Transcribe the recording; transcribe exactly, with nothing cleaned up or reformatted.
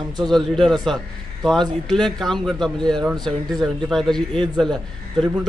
आमचो जो लिडर आसा तो आज इतलें काम करता, म्हणजे around seventy seventy five ताजी एज जाल्या तरी पूण.